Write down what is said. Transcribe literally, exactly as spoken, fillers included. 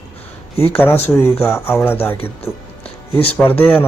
ಈ ಕನಸು ಈಗ ಅವಳದಾಗಿದ್ದು, ಈ ಸ್ಪರ್ಧೆಯ.